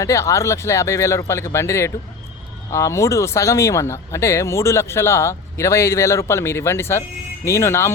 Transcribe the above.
అంటే 6,50,000 రూపాయలకి బండి రేటు. మూడు సగం ఇవ్వమన్నా, అంటే 3,25,000 రూపాయలు మీరు ఇవ్వండి సార్, నేను నా.